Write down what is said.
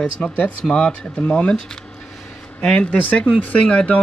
It's not that smart at the moment. And the second thing I don't